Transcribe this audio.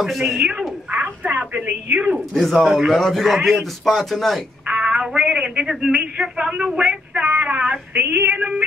To you. I'm talking to you. It's all love. You gonna be at the spot tonight? Already. And this is Misha from the West Side. I'll see you in a minute.